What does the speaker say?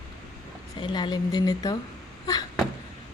Sa ilalim din nito.